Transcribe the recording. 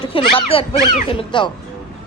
একটু খেলুক, আপনি একবার একটু খেলুক, দাও।